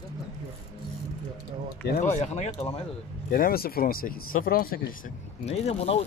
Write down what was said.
Gene mi, Yakına gel alamayı da. Gene mi 0.18? 0.18 işte. Neydi buna?